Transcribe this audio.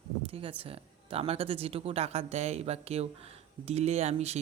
ঠিক আছে? তো আমার কাছে যেটুকু টাকা দেয় বা কেউ দিলে আমি সেই।